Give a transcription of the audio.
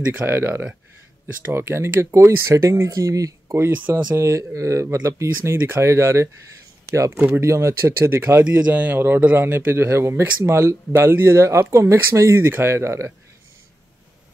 दिखाया जा रहा है स्टॉक, यानी कि कोई सेटिंग नहीं की हुई, कोई इस तरह से मतलब पीस नहीं दिखाए जा रहे कि आपको वीडियो में अच्छे अच्छे दिखा दिए जाएं और ऑर्डर आने पे जो है वो मिक्स माल डाल दिया जाए। आपको मिक्स में ही दिखाया जा रहा है।